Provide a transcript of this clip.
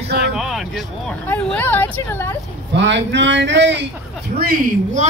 Hang on, get warm. I will. I turned a lot of things. 598 31.